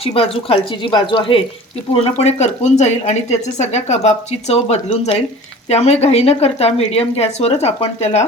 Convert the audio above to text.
बाजू, खालची जी बाजू आहे ती पूर्णपणे करपून जाईल आणि त्याचे सगळ्या कबाबची चव बदलून जाईल. त्यामुळे घाई न करता मीडियम गॅसवरच आपण त्याला.